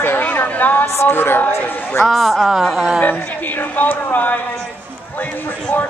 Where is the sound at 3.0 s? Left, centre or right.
Left.